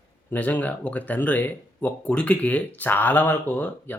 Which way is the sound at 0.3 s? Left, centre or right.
Left.